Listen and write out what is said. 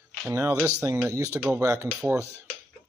And now this thing that used to go back and forth.